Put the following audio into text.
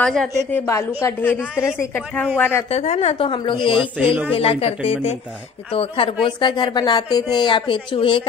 आ जाते थे, बालू का ढेर इस तरह से इकट्ठा हुआ रहता था ना, तो हम लोग यही खेल खेला करते थे। तो खरगोश का घर बनाते थे या फिर चूहे का।